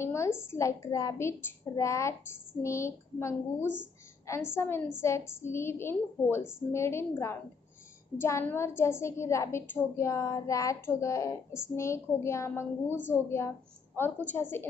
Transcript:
Animals like rabbit, rat, snake, mongoose and some insects live in holes made in ground. जानवर जैसे कि rabbit हो गया, rat हो गए, स्नेक हो गया, मंगूज हो गया और कुछ ऐसे।